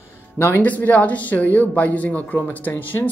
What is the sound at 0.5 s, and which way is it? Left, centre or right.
Speech, left.